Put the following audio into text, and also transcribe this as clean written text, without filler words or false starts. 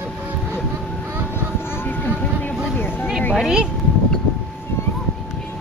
He's completely oblivious. Hey, buddy.